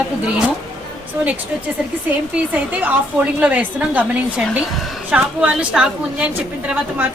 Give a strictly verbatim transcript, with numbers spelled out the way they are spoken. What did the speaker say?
Green. So next వచ్చేసరికి same piece అయితే half folding లో వేస్తున్నాం, గమనించండి. షాప్ వాళ్ళు స్టాక్ ఉంది అని చెప్పిన తర్వాత మాత్రం.